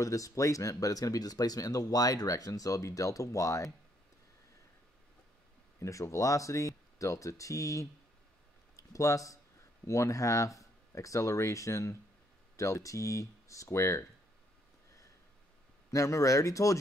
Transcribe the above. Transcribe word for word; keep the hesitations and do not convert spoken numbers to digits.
The displacement, but it's gonna be displacement in the y direction, so it'll be delta y, initial velocity, delta t, plus one half acceleration, delta t squared. Now remember, I already told